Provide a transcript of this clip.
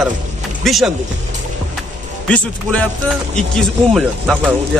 5 ham deng. 5 sotix bo'lyapti, 210 million narxlar.